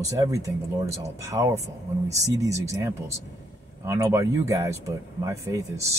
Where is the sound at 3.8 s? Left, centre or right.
Centre.